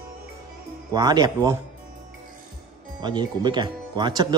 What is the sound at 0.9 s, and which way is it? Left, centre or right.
Speech, centre.